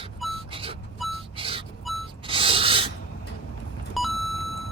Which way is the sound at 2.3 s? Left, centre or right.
Centre.